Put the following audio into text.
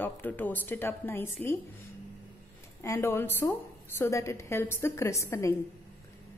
Top to toast it up nicely, and also so that it helps the crispening.